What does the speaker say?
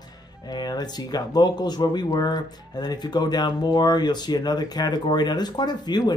And let's see, you got locals where we were. And then if you go down more, you'll see another category. Now, there's quite a few.